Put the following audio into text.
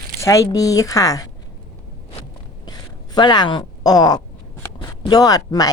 ใช้ดีค่ะ ฝรั่งออก ยอดใหม่